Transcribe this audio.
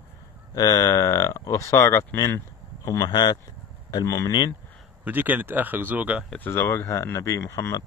وصارت من أمهات المؤمنين. ودي كانت آخر زوجة يتزوجها النبي محمد.